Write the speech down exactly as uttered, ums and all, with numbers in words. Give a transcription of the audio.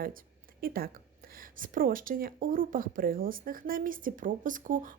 І так, спрощення у групах приголосних на місці пропуску.